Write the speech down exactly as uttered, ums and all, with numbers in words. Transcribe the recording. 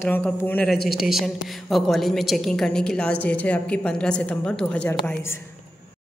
का पूर्ण रजिस्ट्रेशन और कॉलेज में चेकिंग करने की लास्ट डेट है आपकी पंद्रह सितंबर दो हज़ार बाईस।